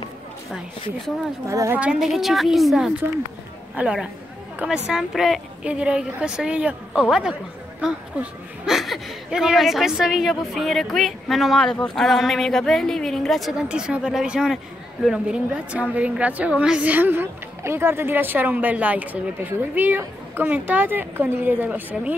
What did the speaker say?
Vai, Sono Vado la gente che ci fissa. Allora, come sempre, io direi che questo video. Oh, guarda qua. No, scusa. Io direi che questo video può finire qui. Meno male, fortuna. Madonna, i miei capelli, vi ringrazio tantissimo per la visione. Lui non vi ringrazia. Non vi ringrazio come sempre. Vi ricordo di lasciare un bel like se vi è piaciuto il video, commentate, condividete ai vostri amici.